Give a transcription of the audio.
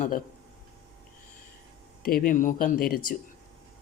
രവി മുഖം തിരിച്ചു.